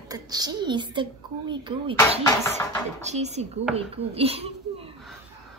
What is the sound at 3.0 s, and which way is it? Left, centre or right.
Speech, centre.